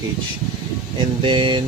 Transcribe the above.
And then,